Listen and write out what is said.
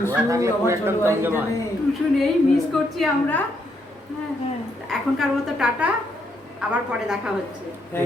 ওরা থাকলে পুরো একদম জমজমাট। টুসু নেই, মিস করছি আমরা। হ্যাঁ, এখনকার মতো টাটা, আবার পরে দেখা হচ্ছে।